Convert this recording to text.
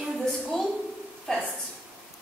In the school fests.